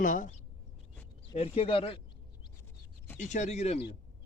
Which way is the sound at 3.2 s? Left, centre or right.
Left.